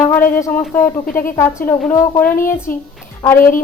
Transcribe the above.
ঘরে যে সমস্ত টুকিটাকি কাজ ছিল ওগুলোও করে নিয়েছি। আর এরই